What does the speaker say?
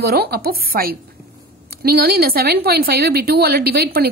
வரும். அப்போ 5. நீங்க வந்து இந்த 7.5 இப்படி 2 ஆல டிவைட் பண்ணி.